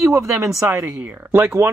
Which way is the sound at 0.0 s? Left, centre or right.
Right.